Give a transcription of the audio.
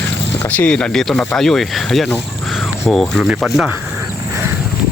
Kasi nandito na tayo eh. Ayan oh. Oh, lumipad na.